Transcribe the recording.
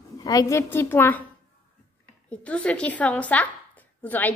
Avec des petits points. Et tous ceux qui feront ça, vous aurez